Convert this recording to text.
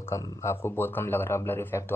आपको बहुत कम लग रहा है ब्लर इफेक्ट, तो।